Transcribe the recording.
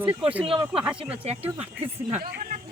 কোশ্চেনগুলো আমার খুব হাসি পাচ্ছে, একটাও পারতেছি না।